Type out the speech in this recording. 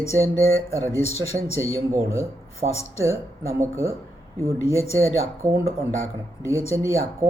DHAന്റെ registration ചെയ്യുമ്പോൾ first നമുക്ക് ഈ DHA ഒരു അക്കൗണ്ട് ഉണ്ടാക്കണം. DHAന്റെ ഈ അക്കൗണ്ട്.